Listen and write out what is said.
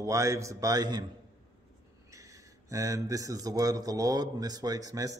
Waves obey him. And this is the word of the Lord in this week's message.